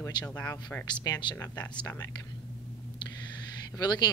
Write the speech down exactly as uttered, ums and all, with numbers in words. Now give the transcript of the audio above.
Which allow for expansion of that stomach. If we're looking